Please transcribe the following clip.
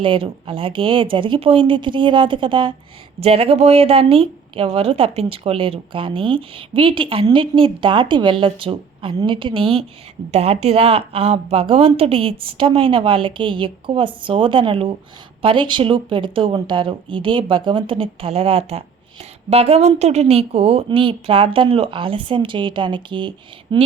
లేరు. అలాగే జరిగిపోయింది తిరిగి రాదు కదా, జరగబోయేదాన్ని ఎవరూ తప్పించుకోలేరు. కానీ వీటి అన్నిటినీ దాటి వెళ్ళొచ్చు. అన్నిటినీ దాటిరా ఆ భగవంతుడు ఇష్టమైన వాళ్ళకే ఎక్కువ శోధనలు, పరీక్షలు పెడుతూ ఉంటారు. ఇదే భగవంతుని తలరాత. భగవంతుడు నీకు నీ ప్రార్థనలు ఆలస్యం చేయటానికి, నీ